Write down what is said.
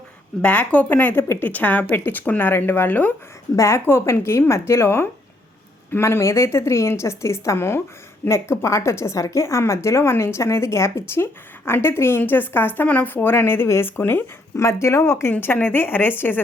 Back open అయితే పెట్టించుకున్నారండి వాళ్ళు. Back ఓపెన్కి మధ్యలో మనం ఏదైతే 3 ఇంచెస్ తీస్తామో నెక్ పార్ట్ వచ్చేసరికి ఆ మధ్యలో 1 ఇంచ్ అనేది గ్యాప్ ఇచ్చి, అంటే 3 ఇంచెస్ కాస్త మనం 4 అనేది వేసుకుని మధ్యలో 1 ఇంచ్ అనేది అరేంజ్ చేసే.